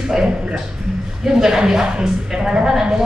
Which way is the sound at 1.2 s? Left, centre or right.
Centre.